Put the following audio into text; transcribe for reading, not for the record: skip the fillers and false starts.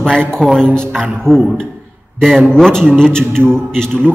Buy coins and hold, then what you need to do is to look